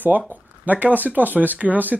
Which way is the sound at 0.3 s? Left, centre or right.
Right.